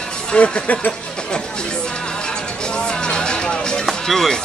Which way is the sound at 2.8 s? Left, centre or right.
Centre.